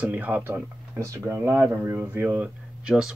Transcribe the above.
Recently hopped on Instagram Live and revealed just